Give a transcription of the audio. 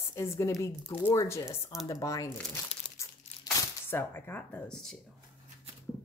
Is going to be gorgeous on the binding. So I got those two.